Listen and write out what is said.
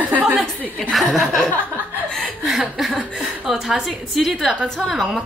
풀어낼 수 있겠다. 약간, 자식 지리도 약간 처음에 막막.